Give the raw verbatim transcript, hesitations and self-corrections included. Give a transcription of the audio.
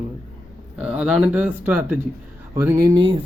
അതാണ് എന്റെ സ്ട്രാറ്റജി. അപ്പോൾ നിങ്ങൾ ഇനി.